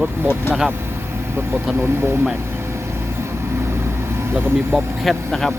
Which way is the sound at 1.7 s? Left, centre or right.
Right.